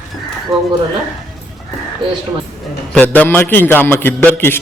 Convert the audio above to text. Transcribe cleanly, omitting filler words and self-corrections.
గోంగూరలో టేస్ట్. పెద్దమ్మకి ఇంకా అమ్మకి ఇద్దరికి.